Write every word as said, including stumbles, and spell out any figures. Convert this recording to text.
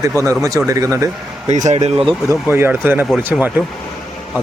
ഇപ്പോൾ നിർമ്മിച്ചുകൊണ്ടിരിക്കുന്നുണ്ട്. ഇപ്പോൾ ഈ സൈഡിലുള്ളതും ഇതും ഇപ്പോൾ ഈ അടുത്ത് തന്നെ പൊളിച്ചു മാറ്റും.